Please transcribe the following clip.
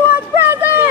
Wants presents?